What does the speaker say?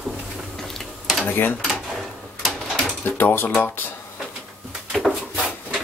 And again, the doors are locked.